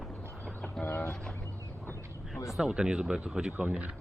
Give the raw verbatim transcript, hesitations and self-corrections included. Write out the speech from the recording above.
Znowu ten youtuber tu chodzi koło mnie.